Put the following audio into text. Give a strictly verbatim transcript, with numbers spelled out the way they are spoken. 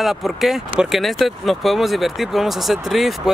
¿Por qué? Porque en este nos podemos divertir, podemos hacer drift.